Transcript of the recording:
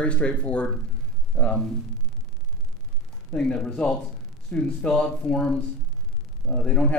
Very straightforward thing that results. Students fill out forms. They don't have